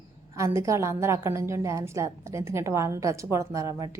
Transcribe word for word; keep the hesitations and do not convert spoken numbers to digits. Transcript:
అందుకే వాళ్ళందరూ అక్కడ నుంచి డ్యాన్స్లు వేస్తున్నారు, ఎందుకంటే వాళ్ళని రెచ్చగొడుతున్నారు అన్నమాట.